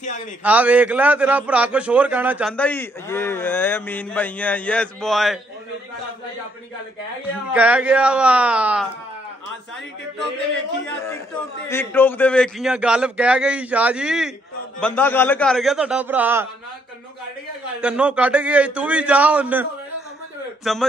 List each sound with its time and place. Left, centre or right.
0.4 s a man's voice: centre
7.5 s a man's voice: centre
11.7 s a man's voice: centre
17.7 s a man's voice: centre